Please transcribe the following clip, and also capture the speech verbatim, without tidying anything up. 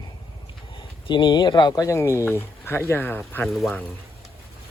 ทีนี้เราก็ยังมีพระยาพันวัง